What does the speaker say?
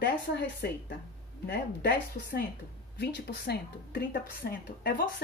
Dessa receita, né? 10%, 20%, 30%. É você.